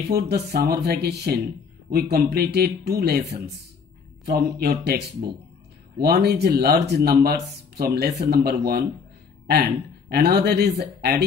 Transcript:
Before the summer vacation, we completed two lessons from your textbook. One is large numbers from lesson number 1 and another is